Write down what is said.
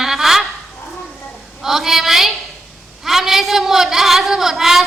นะคะ โอเคไหม ทำในสมุดนะคะ สมุดภา